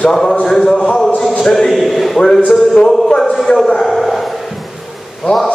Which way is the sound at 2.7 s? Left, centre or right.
Centre.